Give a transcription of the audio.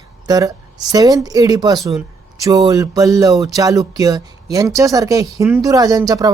तर 7th ADपासून चोल, पल्लव, चालुक्य यांच्यासारख्या हिंदू राजांच्या प्रभाव.